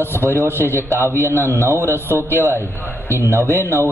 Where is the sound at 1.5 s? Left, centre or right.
Right.